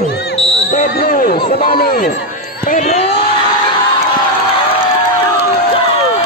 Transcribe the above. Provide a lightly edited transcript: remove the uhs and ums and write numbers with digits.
Pedro Sebani. Pedro.